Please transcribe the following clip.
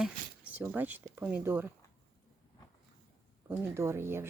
Все, бачите, помідори. Помідори є вже.